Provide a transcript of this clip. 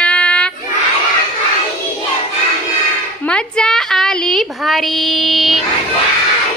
मजा आली भारी.